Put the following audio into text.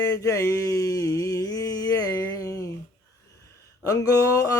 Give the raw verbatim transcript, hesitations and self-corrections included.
જઈએ. અંગો.